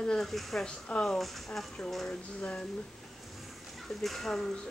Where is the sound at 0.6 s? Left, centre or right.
Left.